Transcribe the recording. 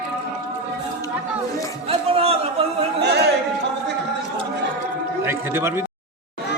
খেতে পারবি?